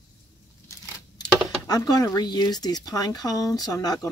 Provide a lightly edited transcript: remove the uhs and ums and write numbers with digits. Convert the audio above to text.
I'm going to reuse these pine cones, so I'm not going